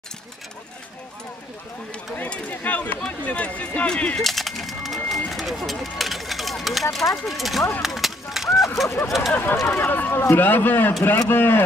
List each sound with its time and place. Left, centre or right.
2.5 s a sound: left
3.3 s speech: left
4.2 s speech: centre
7.8 s a sound: centre
8.8 s speech: left
9.3 s a man's voice: left